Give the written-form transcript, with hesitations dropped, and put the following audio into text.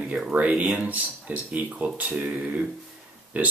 We get radians is equal to this.